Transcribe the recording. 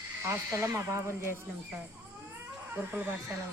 హాస్టల్లో మా బాబుని చేసినాం సార్, గురుకుల పాఠశాల.